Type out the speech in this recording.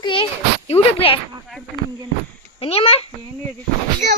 ಯೂಟ್ಯೂಬ್ಗೆ. ನಿಯಮ. ಏನು?